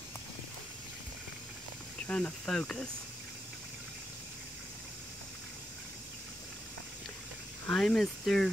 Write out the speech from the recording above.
Trying to focus. Hi, Mr.